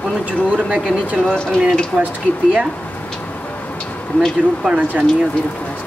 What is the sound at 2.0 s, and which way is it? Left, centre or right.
Speech, right.